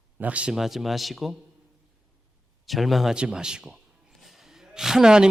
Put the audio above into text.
낙심하지 마시고 절망하지 마시고 하나님.